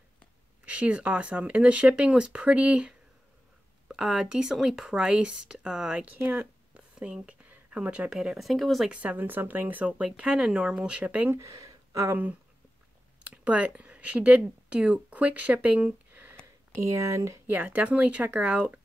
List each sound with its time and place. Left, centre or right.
0.7 s speech: centre
3.9 s speech: centre
6.1 s speech: right
6.7 s a sound: centre
8.1 s speech: centre
8.9 s speech: right
11.0 s speech: right
11.3 s a sound: right
12.0 s speech: right
16.9 s speech: right
17.5 s speech: right